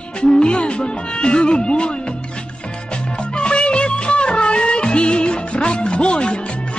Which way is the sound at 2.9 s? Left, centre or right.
Left.